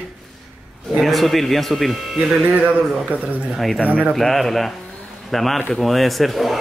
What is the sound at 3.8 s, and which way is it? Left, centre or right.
Speech, right.